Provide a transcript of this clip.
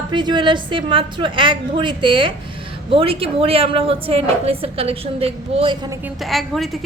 পাপড়ি জুয়েলার্সে মাত্র এক ভরিতে, ভরি কি ভরি আমরা হচ্ছে নেকলেসের কালেকশন দেখবো। এখানে কিন্তু এক ভরি থেকে